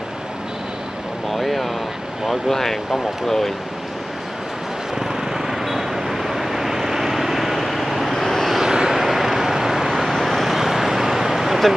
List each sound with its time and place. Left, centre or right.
1.3 s a sound: centre
2.2 s speech: centre
4.9 s vehicle: centre
8.1 s vehicle: centre
8.5 s vehicle: centre
8.9 s vehicle: centre
10.1 s vehicle: centre
10.5 s vehicle: centre